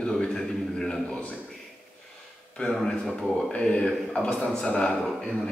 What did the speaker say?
Dovete diminuire la dose. Però non è troppo, è abbastanza raro e non